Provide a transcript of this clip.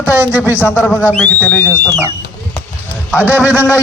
అని చెప్పి ఈ సందర్భంగా మీకు తెలియజేస్తున్నా. అదేవిధంగా.